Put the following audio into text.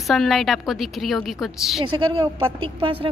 Sunlight आपको दिख रही होगी कुछ। ऐसे करके वो पत्ती के पास रख।